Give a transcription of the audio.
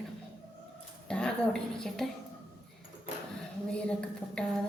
Tag അവിടെ ഇരിക്കട്ടെ, വേരൊക്കെ പൊട്ടാതെ.